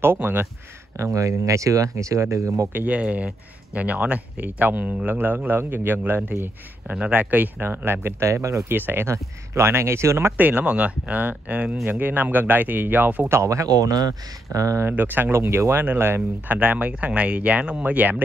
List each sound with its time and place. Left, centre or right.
0.2 s speech: right
0.9 s speech: right
2.7 s speech: right
3.0 s speech: right
7.6 s speech: right
8.3 s speech: right
8.7 s speech: right
9.0 s speech: right
10.3 s speech: right
10.6 s speech: right
13.3 s speech: right
14.9 s speech: right
16.5 s speech: right